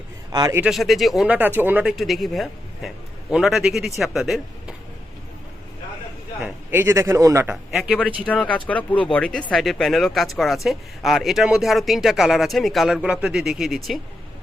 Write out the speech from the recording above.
আর এটার সাথে যে ওড়নাটা আছে, ওড়নাটা একটু দেখি ভাইয়া। হ্যাঁ, ওড়নাটা দেখিয়ে দিচ্ছি আপনাদের। হ্যাঁ, এই যে দেখেন ওড়নাটা একেবারে ছিটানো কাজ করা পুরো বডিতে, সাইডের প্যানেলও কাজ করা আছে। আর এটার মধ্যে আরো তিনটা কালার আছে, আমি কালারগুলো আপনাদের দেখিয়ে দিচ্ছি।